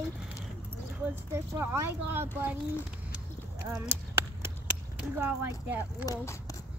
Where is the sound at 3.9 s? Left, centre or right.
Right.